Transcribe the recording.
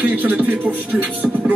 They tryna tape off strips. No.